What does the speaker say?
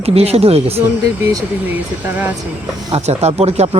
কি বিয়ে শাদী হয়ে গেছে? বোনদের বিয়ে শাদী হয়ে গেছে, তারা আছে। আচ্ছা, তারপরে কি আপনার